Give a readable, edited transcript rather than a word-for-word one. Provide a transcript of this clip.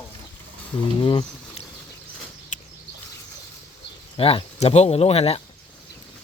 น้ำพงก็ลงหั่นแหละ